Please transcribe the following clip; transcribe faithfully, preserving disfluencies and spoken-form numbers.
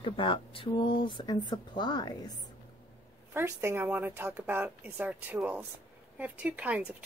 About tools and supplies. First thing I want to talk about is our tools. We have two kinds of